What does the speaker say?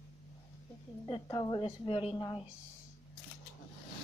The towel is very nice.